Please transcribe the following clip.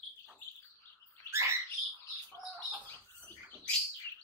(no speech)